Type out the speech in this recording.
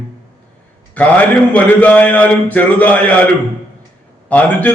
കാര്യം വലുതായാലും ചെറുതായാലും അനുചിത.